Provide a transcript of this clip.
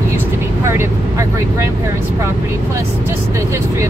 Used to be part of our great-grandparents' property, plus just the history of